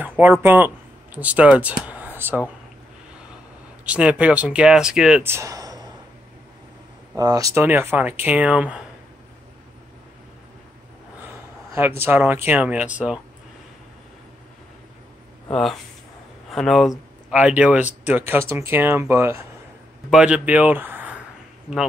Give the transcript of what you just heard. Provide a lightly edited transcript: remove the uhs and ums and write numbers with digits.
Water pump and studs. So just need to pick up some gaskets. Still need to find a cam. I haven't decided on a cam yet, so I know the idea is do a custom cam, but budget build, not.